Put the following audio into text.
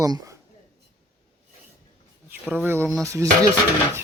Значить, правило у нас везде стоїть.